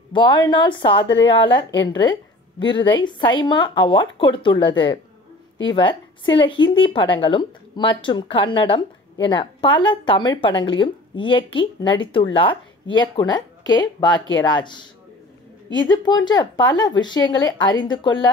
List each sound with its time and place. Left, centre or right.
0.1 s speech: centre
15.9 s speech: centre